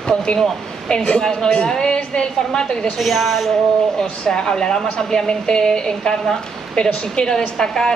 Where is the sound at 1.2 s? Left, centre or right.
Centre.